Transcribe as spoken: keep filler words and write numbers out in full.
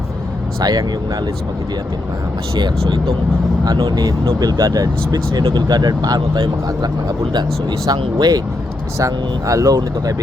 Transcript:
Sayang yung knowledge pag hindi natin ma- ma-share. So itong ano ni Neville Goddard, speech ni Neville Goddard, paano tayo maka-attract ng abundance. So isang way, isang uh, law nito, kaibigan.